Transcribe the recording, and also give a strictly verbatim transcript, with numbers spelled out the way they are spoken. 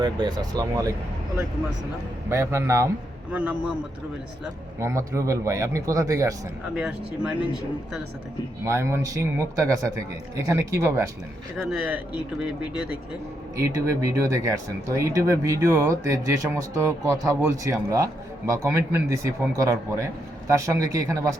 এক ভাই আছে। আসসালামু আলাইকুম। ওয়ালাইকুম আসসালাম। ভাই, আপনার নাম? আমার নাম মোহাম্মদ রুবেল ইসলাম। মোহাম্মদ রুবেল ভাই, আপনি কোথা থেকে আসছেন? আমি আসছি ময়মনসিংহ মুক্তাগাছা থেকে। ময়মনসিংহ মুক্তাগাছা থেকে। এখানে কিভাবে আসলেন? এখানে ইউটিউবে ভিডিও দেখে। ইউটিউবে ভিডিও দেখে আসছেন। তো ইউটিউবে ভিডিওতে যে সমস্ত কথা বলছি আমরা বা কমিটমেন্ট দিছি ফোন করার পরে, তার সঙ্গে কি এখানে বাস্তব?